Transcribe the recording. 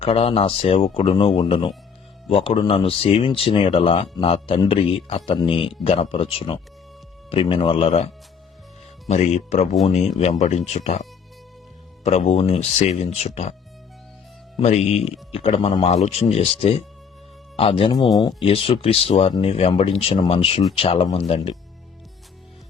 నా సేవకుడును ఉండును. ఒకడు నన్ను సేవించిన ఎడల నా తండ్రి అతన్ని గనపరచును. ప్రియమైన వల్లరా, మరి ప్రభువుని వెంబడించుట, ప్రభువుని సేవించుట, మరి ఇక్కడ మనం ఆలోచన చేస్తే ఆ దినము యేసుక్రీస్తు వారిని వెంబడించిన మనుషులు చాలామంది అండి.